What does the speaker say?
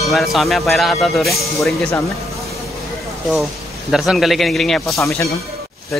हमारे स्वामी पैरा हाथा धो रहे बोरिंग के सामने, तो दर्शन कर लेके निकलेंगे आप स्वामी शरण।